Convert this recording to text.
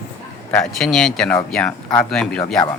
ဒါအချင်းချင်းကျွန်တော်ပြန်အားသွင်းပြီးတော့ပြပါ။